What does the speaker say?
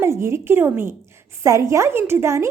இருக்கிறோமே, சரியா என்றுதானே?